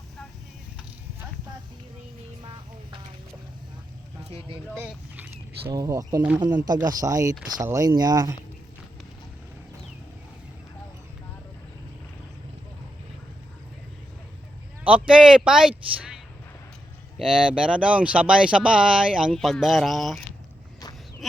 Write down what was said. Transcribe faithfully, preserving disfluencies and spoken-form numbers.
Presidente. So ako naman ang taga-site sa linya. Okay, fights. Okay, bera dong, sabay-sabay ang pagbera.